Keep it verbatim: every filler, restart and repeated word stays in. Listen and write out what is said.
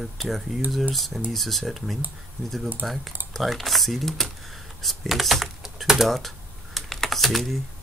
Of users and user admin. You need to go back, type cd space two dot cd.